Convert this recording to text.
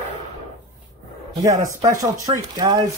We got a special treat, guys.